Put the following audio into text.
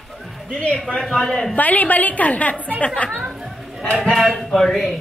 Dili, para challenge. Bali-balik ka na. Hep hep hooray.